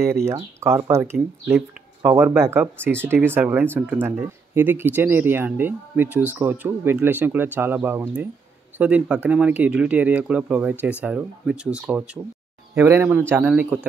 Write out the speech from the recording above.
Area, car parking, lift, power backup, CCTV surveillance ఉంటుందండి. ఇది kitchen area అండి, మీరు చూసుకోవచ్చు. వెంటిలేషన్ కూడా చాలా బాగుంది. సో దీని పక్కనే మనకి యూటిలిటీ ఏరియా కూడా ప్రొవైడ్ చేశారు, మీరు చూసుకోవచ్చు. ఎవరైనా మన ఛానల్ని కొత్త